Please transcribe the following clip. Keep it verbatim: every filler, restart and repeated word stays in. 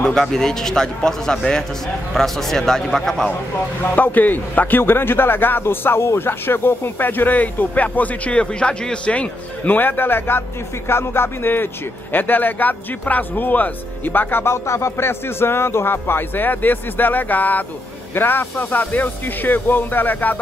Meu gabinete está de portas abertas para a sociedade de Bacabal. Tá ok, tá aqui o grande delegado Saul, já chegou com o pé direito, pé positivo e já disse, hein? Não é delegado de ficar no gabinete, é delegado de ir pras ruas. E Bacabal tava precisando, rapaz, é desses delegados. Graças a Deus que chegou um delegado.